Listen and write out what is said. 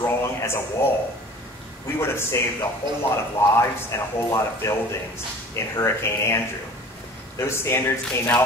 Strong as a wall, we would have saved a whole lot of lives and a whole lot of buildings in Hurricane Andrew. Those standards came out.